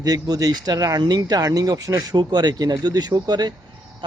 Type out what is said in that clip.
দেখবো যে স্টারের আর্নিংটা আর্নিং অপশনে শো করে কিনা। যদি শো করে।